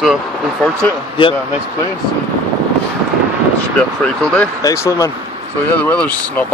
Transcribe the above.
So looking forward to it. Yep. It's a nice place and it should be a pretty cool day. Excellent, man. So yeah, the weather's not